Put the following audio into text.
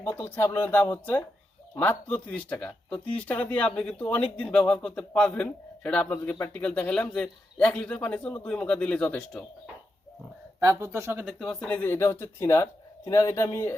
বোতল স্যাভলনের দাম হচ্ছে মাত্র 30 টাকা। তো 30 টাকা দিয়ে আপনি কিন্তু অনেক দিন ব্যবহার করতে পারবেন, সেটা আপনাদেরকে প্র্যাকটিক্যাল দেখালাম যে 1 লিটার পানির জন্য 2 মোকা দিলে যথেষ্ট। তারপর দর্শকে দেখতে পাচ্ছেন এই যে এটা হচ্ছে থিনার। এটা আমি